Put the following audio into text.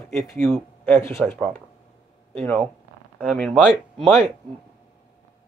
If you exercise proper, you know. I mean, my.